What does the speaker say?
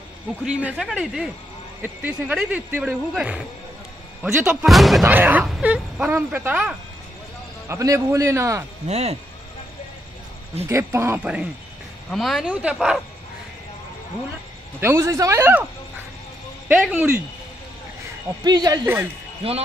उखरी में से गड़े थे, इतने से गड़े थे, इतने बड़े हो गए। और ये तो परम पिता है, परम पिता अपने भोलेनाथ हैं, उनके पाँव परे। हमारे नहीं होते पर। बोल, ते उसे समझ लो। टेक मुड़ी और पी जाइए जो ना।